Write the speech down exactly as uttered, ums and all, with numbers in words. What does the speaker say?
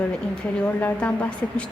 Ve inferiorlardan bahsetmiştik.